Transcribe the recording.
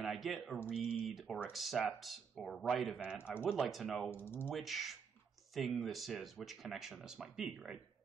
I get a read or accept or write event, I would like to know which thing this is, which connection this might be, right?